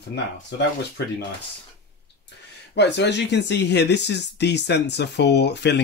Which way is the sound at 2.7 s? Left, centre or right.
Left.